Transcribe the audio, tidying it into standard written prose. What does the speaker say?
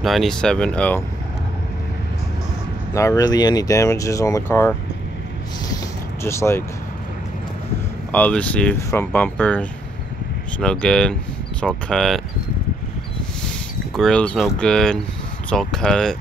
97.0. Not really any damages on the car. Just like obviously front bumper, it's no good. It's all cut. Grill's no good. It's all cut.